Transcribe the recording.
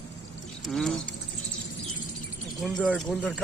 ગુંદર ગુંદર.